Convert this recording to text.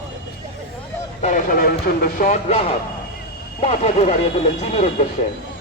তার অসাধারণ সুন্দর শট, রাহাত মাথা দিয়ে বাড়িয়ে দিলেন জিমের উদ্দেশ্যে।